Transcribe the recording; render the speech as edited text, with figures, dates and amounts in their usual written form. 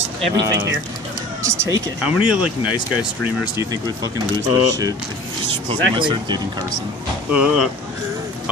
Everything here. Just take it. How many like nice guy streamers do you think would fucking lose their shit if Pokemon started dating Carson?